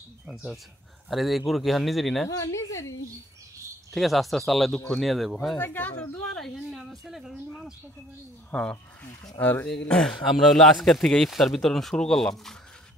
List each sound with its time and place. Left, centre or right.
1.1 s a man's voice: centre
2.2 s a woman's voice: left
3.9 s a man's voice: centre
5.6 s speech: left
6.2 s speech: centre
8.5 s a man's voice: centre